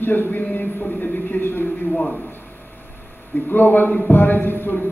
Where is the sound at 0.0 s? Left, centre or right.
Left.